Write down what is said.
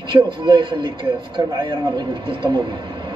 شوف الله يخليك، فكر معايا، أنا بغيت نبدل الطوموبيل.